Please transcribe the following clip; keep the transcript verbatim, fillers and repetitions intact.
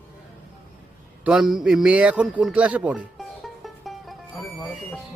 তোমার মে- মেয়ে এখন কোন ক্লাসে পড়ে?